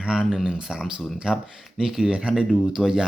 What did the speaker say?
51130 ครับ นี่คือท่านได้ดูตัวอย่าง